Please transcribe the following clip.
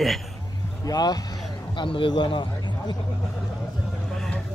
Ja, André Sanner.